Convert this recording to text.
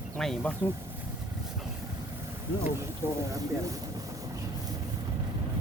ไม่บ่ เอาโตไปหาเปลี่ยน